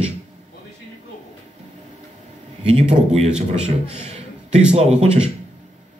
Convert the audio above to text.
Он еще не пробовал. И не пробуй, я тебя прошу. Ты, Слава, хочешь?